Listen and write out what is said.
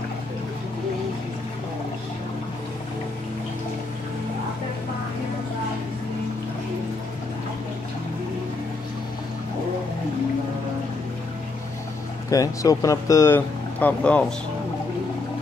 Okay, so open up the top valves.